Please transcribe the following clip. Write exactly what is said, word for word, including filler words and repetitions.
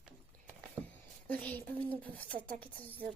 Okej, powinno powstać takie coś.